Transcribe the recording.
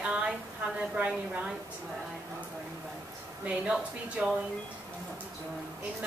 I, Hannah Briney Wright, Why I, Hannah Briney Wright, may not be joined may not be joined in